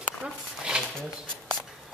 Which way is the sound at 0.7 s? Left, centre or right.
Centre.